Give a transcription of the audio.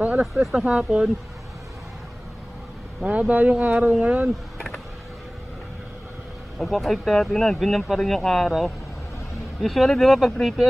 Alas 3 ng hapon. Mahaba yung araw ngayon. Magpa 5:30 na, ganyan pa rin yung araw. Usually, di ba, pag 3 p.m.